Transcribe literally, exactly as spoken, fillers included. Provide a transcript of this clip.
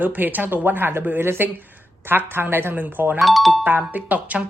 รือเพจช่างตู่วัดหาด ดับเบิลยู เอ Racing ทักทางใดทางหนึ่งพอนะ ติดตาม TikTok ช่าง